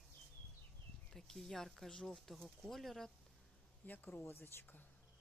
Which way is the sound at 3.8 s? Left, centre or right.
Left.